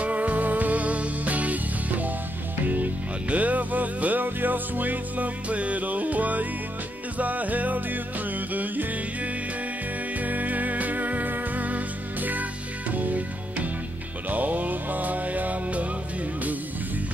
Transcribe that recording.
I never felt your sweet love fade away as I held you through the years. But all of my I love you.